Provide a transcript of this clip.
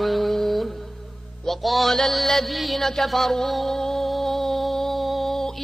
وقال الذين كفروا.